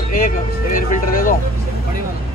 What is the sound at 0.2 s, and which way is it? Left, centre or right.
Speech, left.